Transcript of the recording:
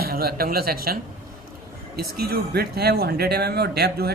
Rectangular section, इसकी जो width है वो 100 mm है और डेप्थ जो है।